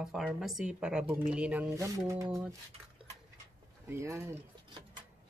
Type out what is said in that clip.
Pharmacy para bumili ng gamot. Ayan.